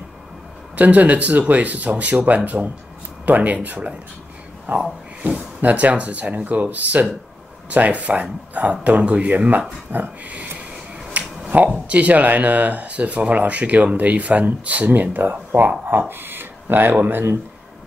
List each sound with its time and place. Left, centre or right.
0.7 s speech: right
11.1 s a sound: right
11.5 s speech: right